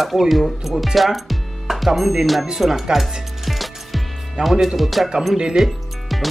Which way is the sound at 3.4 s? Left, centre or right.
Centre.